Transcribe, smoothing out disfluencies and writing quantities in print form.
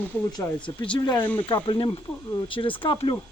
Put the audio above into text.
Получається. Підживляємо ми капельним через каплю.